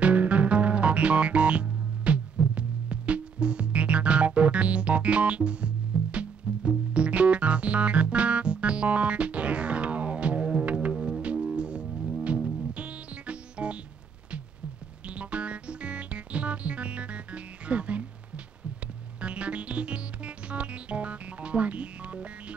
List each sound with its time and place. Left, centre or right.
0.0 s music: right
11.0 s music: right
15.0 s music: right
19.2 s music: right